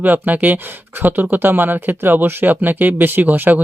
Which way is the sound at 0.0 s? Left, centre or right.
Right.